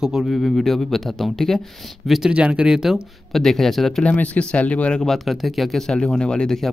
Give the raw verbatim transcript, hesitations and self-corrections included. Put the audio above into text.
ऊपर भी मैं वीडियो भी बताता हूँ, ठीक है। विस्तृत जानकारी है तो पर देखा जा सकता है। अब चलिए हम इसकी सैलरी वगैरह की बात करते हैं, क्या क्या सैलरी होने वाली है। देखिए।